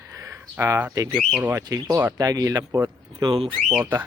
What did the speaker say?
Thank you for watching po at lagi lang po yung suporta.